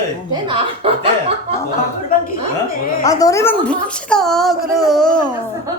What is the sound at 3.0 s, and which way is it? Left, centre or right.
A woman's voice, centre.